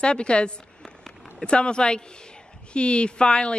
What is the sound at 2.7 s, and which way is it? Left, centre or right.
Speech, left.